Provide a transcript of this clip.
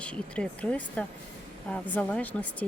і 3300, в залежності.